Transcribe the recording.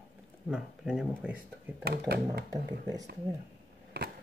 No, prendiamo questo, che tanto è matte anche questo, vero?